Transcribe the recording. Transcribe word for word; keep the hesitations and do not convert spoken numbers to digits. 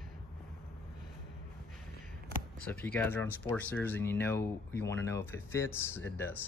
So if you guys are on Sportsters and you know you wanna know if it fits, it does.